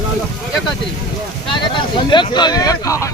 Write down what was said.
31, 4 31. 41, 51.